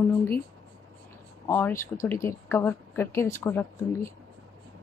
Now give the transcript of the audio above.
भूनूंगी और इसको थोड़ी देर कवर करके इसको रख दूंगी।